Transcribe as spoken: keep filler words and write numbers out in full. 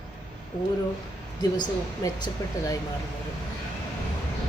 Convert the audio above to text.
ഓരോ ദിവസവും മെച്ചപ്പെട്ടതായി മാറുന്നത്.